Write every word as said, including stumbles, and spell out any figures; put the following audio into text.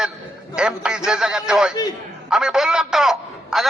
MP যে জায়গাতে হয়, আমি বললাম তো।